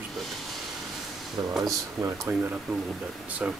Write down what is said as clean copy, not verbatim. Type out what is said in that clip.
But otherwise, I'm going to clean that up in a little bit. So.